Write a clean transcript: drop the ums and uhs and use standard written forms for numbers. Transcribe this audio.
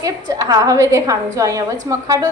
હા, હવે દેખાણું. જો અહીંયા વચમાં ખાડો.